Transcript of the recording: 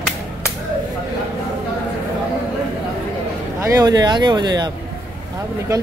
आगे हो जाए, आगे हो जाए, आप निकल।